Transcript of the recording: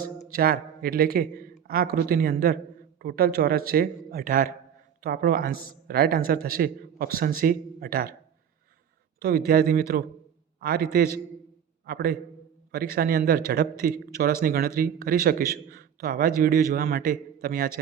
4, એટલે કે આ આકૃતિની અંદર ટોટલ ચોરસ છે 18. તો આપણો રાઈટ આન્સર થશે ઓપ્શન સી 18. તો વિદ્યાર્થી મિત્રો, આ રીતે જ આપણે પરીક્ષાની અંદર ઝડપથી ચોરસની ગણતરી કરી શકીશું. તો આવા જ વિડીયો જોવા માટે તમે આ